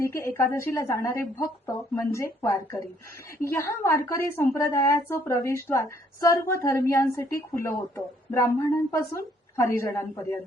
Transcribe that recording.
एकादशीला जाणारे भक्त म्हणजे वारकरी. या वारकरी संप्रदायाचं प्रवेशद्वार सर्व धर्मियांसाठी खुलं होतं, ब्राह्मणांपासून हरिजनांपर्यंत.